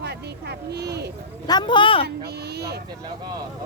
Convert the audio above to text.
วัสดีค่ะพี่ ลำโพ จันดี เสร็จแล้วก็